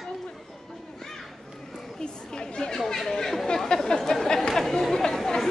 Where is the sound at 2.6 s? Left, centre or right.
Centre.